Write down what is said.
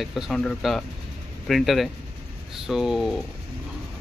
Eco साउंडर का printer है। सो।